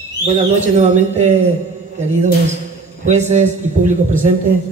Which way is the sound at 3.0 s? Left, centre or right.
Right.